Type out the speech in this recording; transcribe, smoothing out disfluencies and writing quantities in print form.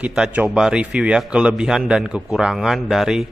Kita coba review ya kelebihan dan kekurangan dari